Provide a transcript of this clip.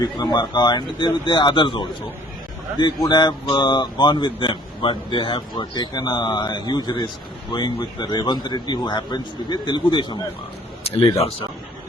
Vikramarka and they others also. They could have gone with them, but they have taken a huge risk going with Revanth Reddy, who happens to be a Telugu Desam leader. Person.